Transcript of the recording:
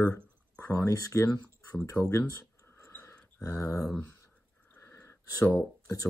Chrony skin from Togens. So it's a